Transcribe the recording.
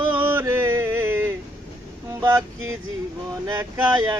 রে, বাকি জীবন একা।